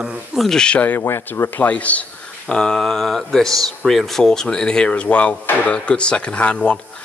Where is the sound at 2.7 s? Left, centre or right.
Centre.